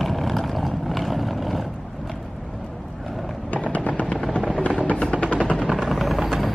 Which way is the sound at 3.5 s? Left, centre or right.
Left.